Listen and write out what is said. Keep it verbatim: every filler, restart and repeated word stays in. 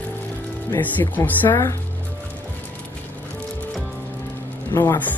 Men se konsa nou ap.